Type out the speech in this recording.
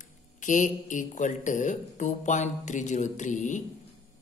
K equal to 2.303.